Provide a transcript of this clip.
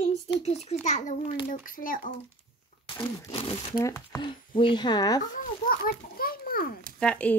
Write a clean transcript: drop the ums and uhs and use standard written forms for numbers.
Stickers because that little one looks little. Oh, that? We have. Oh, what are they, Mum? That is.